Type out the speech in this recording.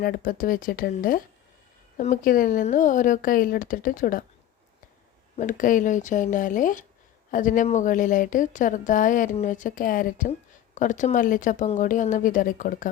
അടുപ്പത്ത് വെച്ചിട്ടുണ്ട്. നമുക്കിതിൽ നിന്ന് ഓരോ കയ്യിലെടുത്തിട്ട് ചുടാം. ഒരു കയ്യിലൊഴിച്ച് കഴിഞ്ഞാൽ അതിന്റെ മുകളിലായിട്ട് ചെറുതായി അരിഞ്ഞു വെച്ച ക്യാരറ്റും കുറച്ച് മല്ലിച്ചപ്പും കൂടി ഒന്ന് വിതറി കൊടുക്കാം.